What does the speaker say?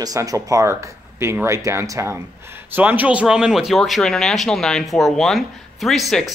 Central Park being right downtown. So I'm Jules Roman with Yorkshire International, 941-366.